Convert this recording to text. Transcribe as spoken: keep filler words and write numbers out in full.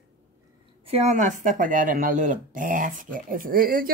See all my stuff I got in my little basket. It's, it, it just